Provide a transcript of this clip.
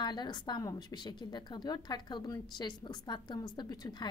Kenarlar ıslanmamış bir şekilde kalıyor. Tart kalıbının içerisinde ıslattığımızda bütün her